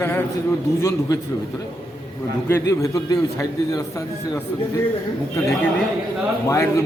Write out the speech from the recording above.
দেখা যাচ্ছে যে দুজন ঢুকেছিল ভিতরে, ঢুকে দিয়ে ভেতর দিয়ে ওই সাইড দিয়ে যে রাস্তা আছে সেই রাস্তা দিয়ে মুখটা ঢেকে নিয়ে মায়ের যে।